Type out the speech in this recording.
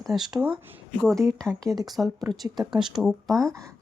ಅಷ್ಟು ಗೋಧಿ ಹಿಟ್ಟು ಹಾಕಿ ಅದಕ್ಕೆ ಸ್ವಲ್ಪ ರುಚಿಗೆ ತಕ್ಕಷ್ಟು ಉಪ್ಪು.